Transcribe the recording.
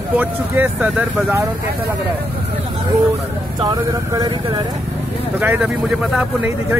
पहुंच चुके हैं सदर बाजार और कैसा लग रहा है? वो चारों तरफ कलर ही कलर है। तो गाइस अभी मुझे पता है आपको नहीं दिख रहा।